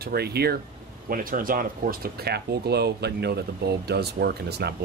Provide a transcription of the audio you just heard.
To right here. When it turns on, of course, the cap will glow, letting you know that the bulb does work and it's not